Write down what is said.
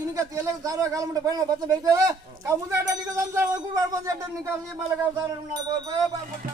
సర్వకాలం పోయిన బత్త పెరిగితే కమ్ముతాడ నీకు సంసారం.